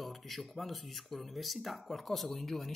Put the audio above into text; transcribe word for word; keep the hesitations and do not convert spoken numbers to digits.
Occupandosi di scuola e università, qualcosa con i giovani.